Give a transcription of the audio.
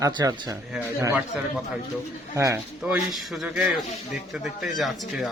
আচ্ছা আচ্ছা। হ্যাঁ, হোয়াটসঅ্যাপে কথা হইতো। হ্যাঁ। তো ওই সুযোগে দেখতে দেখতে যে আজকে।